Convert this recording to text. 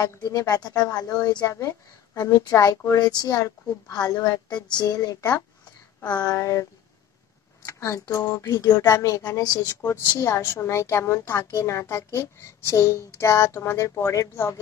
একদিনে ব্যথাটা ভালো হয়ে যাবে। আমি ট্রাই করেছি আর খুব ভালো একটা জেল এটা। আর তো ভিডিওটা আমি এখানে শেষ করছি। আর সোনাই কেমন থাকে না থাকে সেইটা তোমাদের পরের ব্লগে।